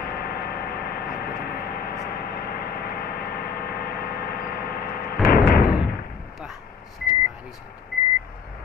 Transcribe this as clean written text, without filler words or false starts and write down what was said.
అద్భుతమైన. అబ్బా, బారిష్.